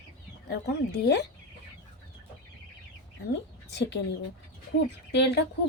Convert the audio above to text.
এরকম দিয়ে আমি ছেঁকে নিব। খুব তেলটা খুব।